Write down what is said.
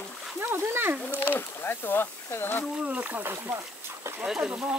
Nyob qhov twg na?